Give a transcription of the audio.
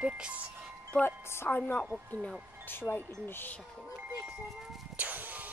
But I'm not working out right in a second.